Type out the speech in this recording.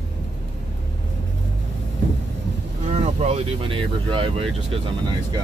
And I'll probably do my neighbor's driveway just because I'm a nice guy.